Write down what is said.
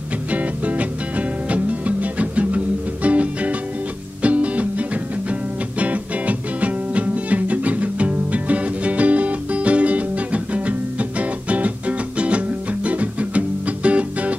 (no speech)